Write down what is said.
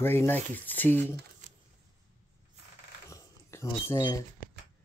Gray Nike tee. You know what I'm saying?